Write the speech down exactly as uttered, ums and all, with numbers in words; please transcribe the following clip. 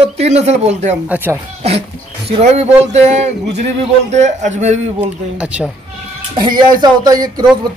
तीन नस्ल बोलते हैं हम। अच्छा। सिरोही भी बोलते हैं, गुजरी भी बोलते हैं, अजमेरी भी बोलते हैं। अच्छा। ये ऐसा होता है, ये क्रॉस।